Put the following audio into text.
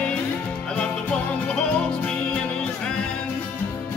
I love the one who holds me in his hands.